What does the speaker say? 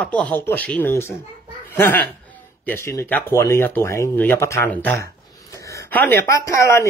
Tuaj haus tuaj siv nws xwb. Tiam sis nws cov qhua nws yog tus heev, nws yog pab thaj lawm ntag. Ho niam pab thaj los.